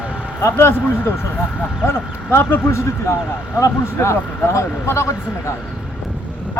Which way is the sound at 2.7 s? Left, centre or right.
Left.